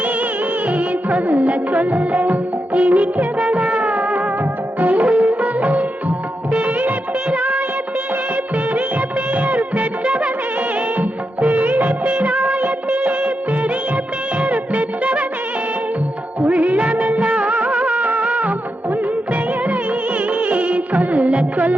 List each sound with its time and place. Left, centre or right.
0.7 s music of bollywood: right
4.8 s music: right
8.5 s music of bollywood: right
16.4 s music of bollywood: right